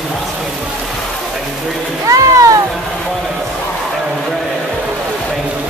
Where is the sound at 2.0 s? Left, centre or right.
Right.